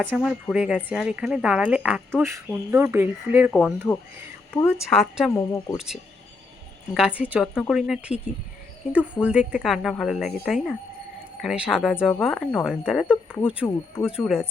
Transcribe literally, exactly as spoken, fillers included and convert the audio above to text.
আমার ভরে গেছে। আর এখানে দাঁড়ালে এত সুন্দর বেলফুলের গন্ধ, পুরো ছাদটা মোমো করছে। গাছের যত্ন করি না ঠিকই, কিন্তু ফুল দেখতে কার না ভালো লাগে, তাই না? এখানে সাদা জবা আর নয়নতারা তো প্রচুর প্রচুর আছে।